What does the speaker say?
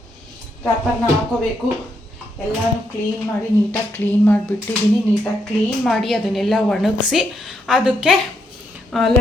ರ್ಯಾಪರ್ನ ಹಾಕೋಬೇಕು. ಎಲ್ಲನೂ ಕ್ಲೀನ್ ಮಾಡಿ, ನೀಟಾಗಿ ಕ್ಲೀನ್ ಮಾಡಿಬಿಟ್ಟಿದ್ದೀನಿ. ನೀಟಾಗಿ ಕ್ಲೀನ್ ಮಾಡಿ ಅದನ್ನೆಲ್ಲ ಒಣಗಿಸಿ ಅದಕ್ಕೆ.